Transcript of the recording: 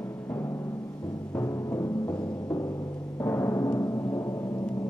(no speech)